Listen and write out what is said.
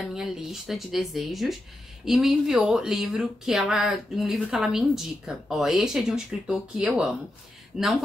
Minha lista de desejos e me enviou um livro que ela me indica. Ó, este é de um escritor que eu amo. Não.